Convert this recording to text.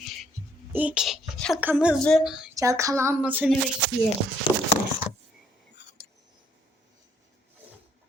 İlk şakamızı yakalanmasını bekleyelim.